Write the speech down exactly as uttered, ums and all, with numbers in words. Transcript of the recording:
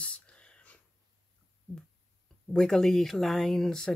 Wiggly lines.